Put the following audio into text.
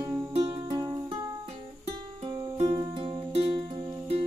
(no speech)